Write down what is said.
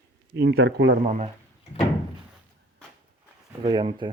Intercooler mamy wyjęty.